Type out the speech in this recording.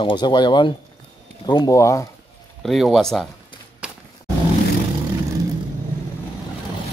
San José Guayabal, rumbo a Río Guasá.